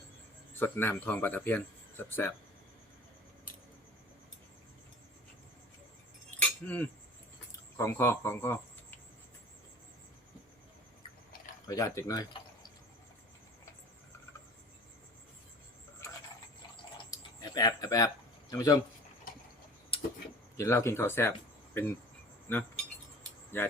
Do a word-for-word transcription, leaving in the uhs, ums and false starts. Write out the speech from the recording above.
สดน้ำทองปลาตะเพียนแซ่บๆ อืม ของคอของคอ ขออนุญาตจิกหน่อย แอบแอบแอบแอบท่านผู้ชม กินเหล้ากินข้าวแซ่บเป็น เนาะ ยา